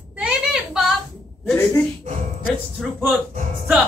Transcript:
David, Bob. David? That's true, but stop.